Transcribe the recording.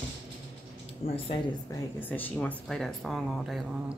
Mercedes Vegas, and she wants to play that song all day long.